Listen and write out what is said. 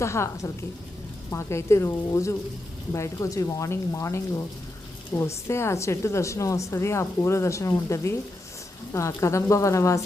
అసలుకి మాకైతే రోజు బయటకు వచ్చి మార్నింగ్ మార్నింగ్ వస్తే ఆ చెట్టు దర్శనం వస్తుంది, ఆ పూల దర్శనం ఉంటుంది. కదంబ వనవాసి.